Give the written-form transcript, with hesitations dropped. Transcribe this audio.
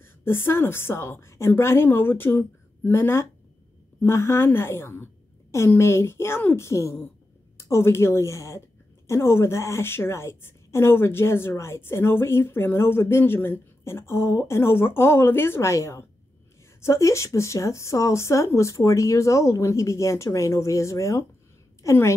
the son of Saul, and brought him over to Mahanaim, and made him king over Gilead, and over the Asherites, and over Jezerites, and over Ephraim, and over Benjamin, and over all of Israel. So Ishbosheth, Saul's son, was 40 years old when he began to reign over Israel, and reigned